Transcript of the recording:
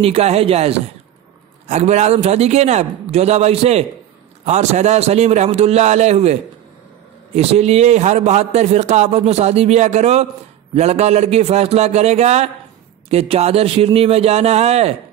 निकाह जायज़ है। अकबर आज़म शादी किए ना जोधाबाई से और सैदा सलीम रहमतुल्लाह अलैह हुए। इसीलिए हर 72 फ़िरका आपस में शादी ब्याह करो, लड़का लड़की फैसला करेगा कि चादर शिरनी में जाना है।